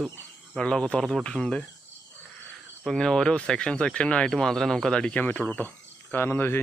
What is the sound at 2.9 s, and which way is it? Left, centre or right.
Speech, centre.